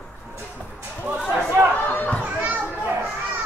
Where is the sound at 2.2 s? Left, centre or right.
Right.